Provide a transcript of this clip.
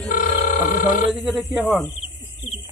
আপনি সঞ্জয় অধিকারী কে হন?